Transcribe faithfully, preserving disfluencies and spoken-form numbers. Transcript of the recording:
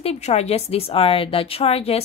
Charges, these are the charges.